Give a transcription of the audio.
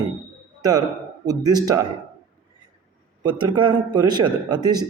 तर उद्दिष्ट आहे. पत्रकार परिषद.